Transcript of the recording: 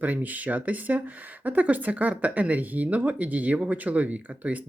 Переміщатися, а також ця карта енергійного і дієвого чоловіка. Тобто